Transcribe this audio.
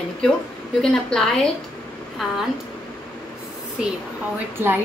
Manicure. You can apply it and see how it glides.